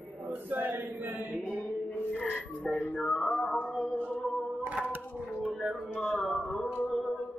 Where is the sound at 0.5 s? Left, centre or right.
Right.